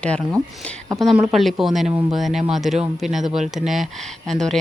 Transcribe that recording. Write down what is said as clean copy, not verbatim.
ഇറങ്ങും. അപ്പോൾ നമ്മൾ പള്ളിയിൽ പോകുന്നതിന് മുമ്പ് തന്നെ മധുരവും പിന്നെ അതുപോലെ തന്നെ എന്താ പറയുക.